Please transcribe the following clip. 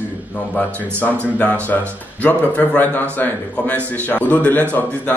Number 20 something dancers. Drop your favorite dancer in the comment section. Although the length of this dance